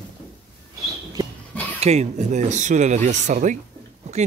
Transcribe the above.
كاين هنايا السلالة ديال السردي. وكاين.